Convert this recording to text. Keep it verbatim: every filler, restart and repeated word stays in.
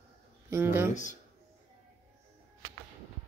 Bingo. Nice.